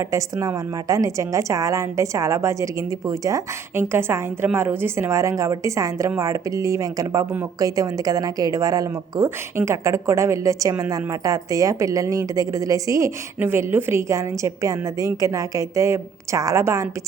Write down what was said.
కట్టేస్తున్నాం అనమాట. నిజంగా చాలా అంటే చాలా బాగా జరిగింది పూజ. ఇంకా సాయంత్రం ఆ రోజు శనివారం కాబట్టి సాయంత్రం వాడపల్లి వెంకన్నబాబు మొక్కు అయితే ఉంది కదా నాకు 7 వారాల మొక్కు, ఇంకా అక్కడికి కూడా వెళ్ళొచ్చేమంది అనమాట అత్తయ్య. పిల్లల్ని ఇంటి దగ్గర వదిలేసి నువ్వు వెళ్ళు ఫ్రీగా అని చెప్పి అన్నది. ఇంకా నాకైతే చాలా బాగా అనిపించింది.